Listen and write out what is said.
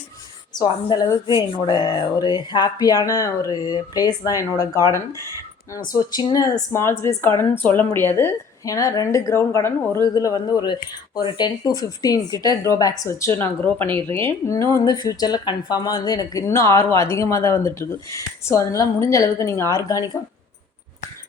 So அந்தளவுக்கு என்னோடய ஒரு ஹாப்பியான ஒரு ப்ளேஸ் தான் என்னோடய கார்டன். ஸோ சின்ன small space garden சொல்ல முடியாது. ஏன்னா 2 கிரவுண்ட் கார்டன், ஒரு இதில் வந்து ஒரு 10 to 15 கிட்ட க்ரோ பேக்ஸ் வச்சு நான் க்ரோ பண்ணிக்கிட்டு இருக்கேன். இன்னும் வந்து ஃப்யூச்சரில் கன்ஃபார்மாக வந்து எனக்கு இன்னும் ஆர்வம் அதிகமாக தான் வந்துட்டுருக்கு. ஸோ அதனால் முடிஞ்ச அளவுக்கு நீங்கள் ஆர்கானிக்காக.